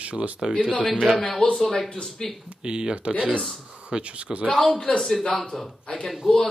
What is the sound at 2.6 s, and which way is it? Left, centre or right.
Speech, right.